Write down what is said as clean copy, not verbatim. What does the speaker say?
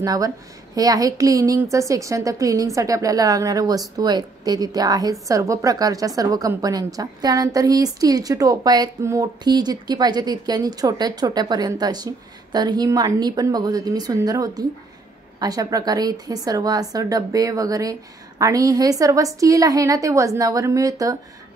वजनावर. हे आहे क्लिनिंगचं सेक्शन. तर क्लिनिंगसाठी आपल्याला लागणाऱ्या वस्तू आहेत ते तिथे आहेत सर्व प्रकारच्या, सर्व कंपन्यांच्या. त्यानंतर ही स्टीलची टोप आहेत, मोठी जितकी पाहिजे तितकी आणि छोट्या छोट्यापर्यंत अशी. तर ही मांडणी पण बघत होती मी, सुंदर होती. अशा प्रकारे इथे सर्व असं डब्बे वगैरे आणि हे सर्व स्टील आहे ना, ते वजनावर मिळतं.